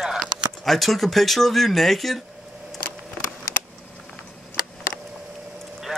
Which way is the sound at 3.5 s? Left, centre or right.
Left.